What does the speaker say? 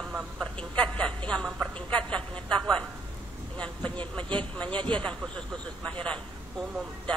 Mempertingkatkan pengetahuan dengan menyediakan kursus-kursus kemahiran umum dan.